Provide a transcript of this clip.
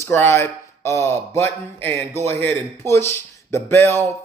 Subscribe button and go ahead and push the bell.